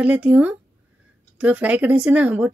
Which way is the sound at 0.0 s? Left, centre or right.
Centre.